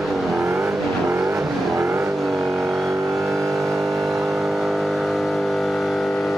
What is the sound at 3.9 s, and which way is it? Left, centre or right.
Vehicle, centre.